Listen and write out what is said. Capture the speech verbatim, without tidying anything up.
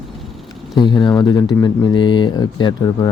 তো এখানে আমার দুজন টিমমেট মিলে ওই প্লেয়ারটার উপর।